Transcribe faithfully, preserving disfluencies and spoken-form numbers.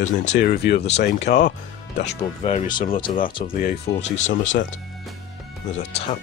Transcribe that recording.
There's an interior view of the same car, dashboard very similar to that of the A forty Somerset. There's a tap.